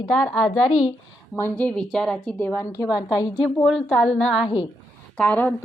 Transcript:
आजारी म्हणजे विचाराची देवाणघेवाण, काही जे बोल चालणं आहे, कारण.